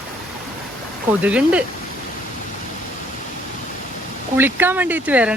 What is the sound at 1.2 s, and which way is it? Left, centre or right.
Speech, centre.